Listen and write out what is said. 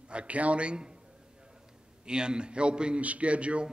Accounting, in helping schedule.